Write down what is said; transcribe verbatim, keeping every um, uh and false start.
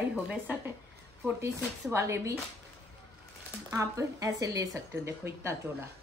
हो बेशक forty six वाले भी आप ऐसे ले सकते हो। देखो इतना चौड़ा।